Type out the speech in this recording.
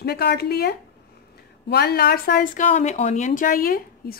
में काट लिया है। 1 लार्ज साइज़ का हमें ऑनियन चाहिए।